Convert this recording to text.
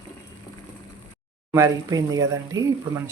మరిగిపోయింది కదండి. ఇప్పుడు మనం.